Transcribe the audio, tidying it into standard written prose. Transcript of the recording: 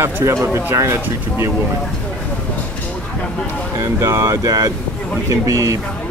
Have to have a vagina to be a woman, and that you can be.